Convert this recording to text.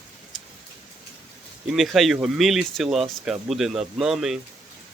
І нехай Його милість і ласка буде над нами.